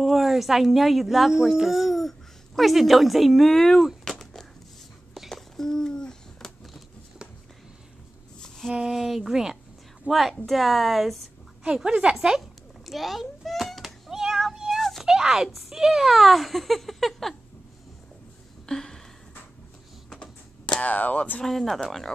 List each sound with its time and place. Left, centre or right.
0.0 s speech: centre
4.0 s a sound: centre
8.7 s speech: centre
11.6 s a woman's voice: centre
12.4 s a sound: centre
15.0 s speech: centre
18.7 s a sound: centre
20.1 s computer keyboard: centre
20.9 s speech: left
21.4 s speech: centre